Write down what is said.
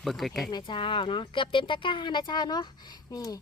เบิ่งใกล้ๆ นะเจ้าเนาะ เกือบเต็มตะกร้านะเจ้าเนาะ นี่